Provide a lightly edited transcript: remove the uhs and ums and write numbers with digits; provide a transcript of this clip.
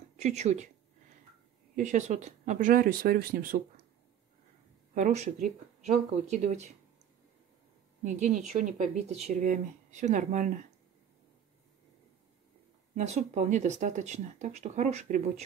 Чуть-чуть. Я сейчас вот обжарю и сварю с ним суп. Хороший гриб. Жалко выкидывать. Нигде ничего не побито червями. Все нормально. На суп вполне достаточно. Так что хороший грибочек.